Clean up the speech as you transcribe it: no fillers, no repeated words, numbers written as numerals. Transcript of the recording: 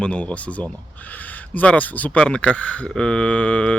Минулого сезону. Зараз в суперниках.